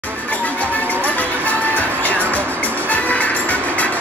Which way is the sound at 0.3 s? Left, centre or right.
Left.